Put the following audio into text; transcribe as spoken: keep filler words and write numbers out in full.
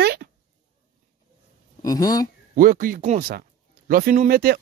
Mhm. Ou ekri konsa. Lò fin ou mete.